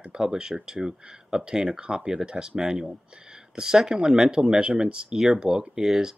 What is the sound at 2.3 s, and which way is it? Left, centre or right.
Speech, right.